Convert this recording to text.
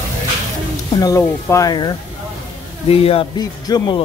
On a low fire, the beef jumolo.